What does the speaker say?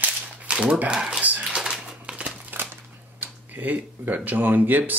Four packs. Okay, we got John Gibbs.